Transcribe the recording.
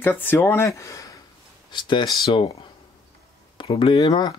Applicazione, stesso problema.